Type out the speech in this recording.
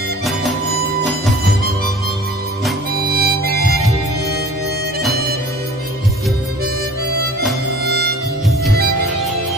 (no speech)